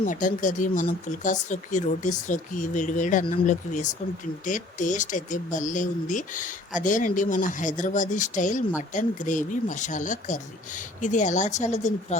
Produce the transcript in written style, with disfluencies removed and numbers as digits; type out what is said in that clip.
Mutton curry మనం పుల్కాస్లోకి, రోటీస్లోకి, వేడివేడి అన్నంలోకి వేసుకుని తింటే టేస్ట్ అయితే భలే ఉంది. అదేనండి మన Hyderabadi style mutton gravy masala curry. ఇది ఎలా చేయాలో దీని.